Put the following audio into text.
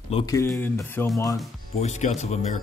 Located in the Philmont Boy Scouts of America.